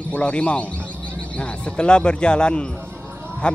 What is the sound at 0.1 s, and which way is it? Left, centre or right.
A man's voice, left.